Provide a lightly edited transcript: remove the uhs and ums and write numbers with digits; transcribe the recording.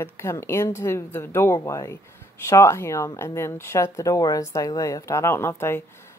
Had come into the doorway, shot him, and then shut the door as they left. I don't know if they